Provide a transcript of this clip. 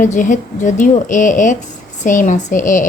যেহেতু যদিও এ x same আছে, এ।